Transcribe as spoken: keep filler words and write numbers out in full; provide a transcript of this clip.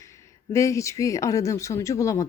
Ve hiçbir aradığım sonucu bulamadım.